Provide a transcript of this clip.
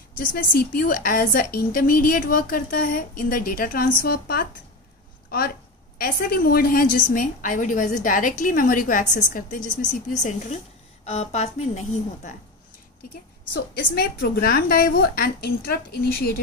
जिसमें CPU as a intermediate work करता है in the data transfer path, और ऐसे भी मोड हैं जिसमें IO devices directly memory को एक्सेस करते हैं, जिसमें CPU central path में नहीं होता है। ठीक है, सो इसमें programmed IO and interrupt initiated।